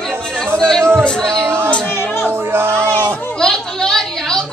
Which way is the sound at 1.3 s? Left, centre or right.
Right.